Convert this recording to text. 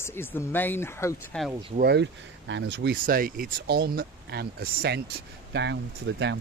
This is the main hotels road, and as we say, it's on an ascent down to the